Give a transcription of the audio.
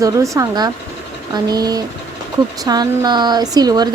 जरूर सांगा. आणि खूप छान सिल्वर.